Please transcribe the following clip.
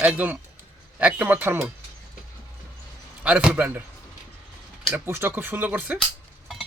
একদম এক নম্বর থার্মোল, আরএফএল ব্র্যান্ডের। এটা পুশটা খুব সুন্দর করছে।